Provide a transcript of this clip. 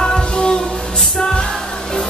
Sa.